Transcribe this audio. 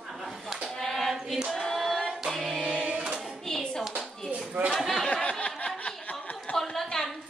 Happy birthday พี่สมจิต มามี่ของทุกคนแล้วกัน